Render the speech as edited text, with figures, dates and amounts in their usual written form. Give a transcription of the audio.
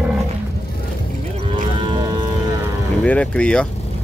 Primeira cria, ó.